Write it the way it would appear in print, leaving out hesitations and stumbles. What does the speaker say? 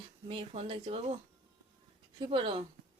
মেয়ে ফোন দেখছে, বাবু শুয়ে পড়ো।